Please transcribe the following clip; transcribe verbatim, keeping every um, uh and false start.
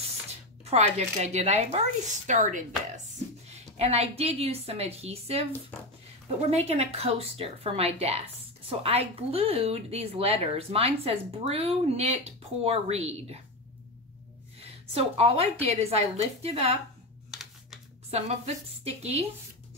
Project I did, I've already started this, and I did use some adhesive, but we're making a coaster for my desk. So I glued these letters. Mine says brew, knit, pour, read. So all I did is I lifted up some of the sticky.